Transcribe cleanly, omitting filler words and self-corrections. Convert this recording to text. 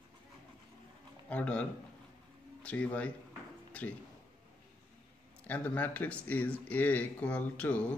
Order 3 by 3, and the matrix is A equal to